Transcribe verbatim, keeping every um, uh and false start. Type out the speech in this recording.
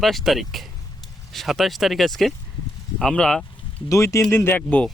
সাতাশ তারিখ, সাতাশ তারিখ আজকে আমরা দুই তিন দিন দেখব।